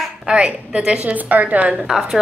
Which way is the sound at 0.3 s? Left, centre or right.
Centre.